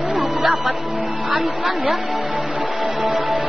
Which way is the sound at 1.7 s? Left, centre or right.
Centre.